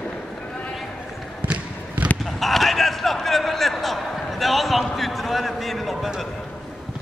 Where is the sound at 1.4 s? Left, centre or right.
Right.